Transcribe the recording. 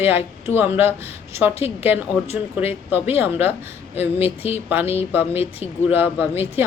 একটু আমরা সঠিক জ্ঞান অর্জন করে তবেই আমরা মেথি পানি বা মেথি গুঁড়া বা মেথি।